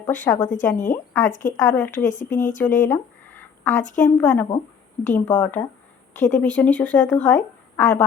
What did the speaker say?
একবার স্বাগত জানিয়ে আজকে আরও একটা রেসিপি নিয়ে চলে এলাম। আজকে আমি বানাবো ডিম পরোটা। খেতে ভীষণই সুস্বাদু হয় আর।